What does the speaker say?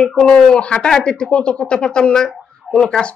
কোনো হাঁটাহাঁটি ঠিক মতো করতে পারতাম না, কোনো কাজ।